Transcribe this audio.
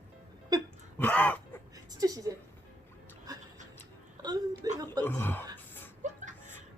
진짜 시제. 내가.